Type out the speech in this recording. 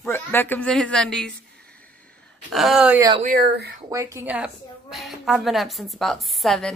Beckim's in his undies. Oh yeah, we are waking up. I've been up since about 7.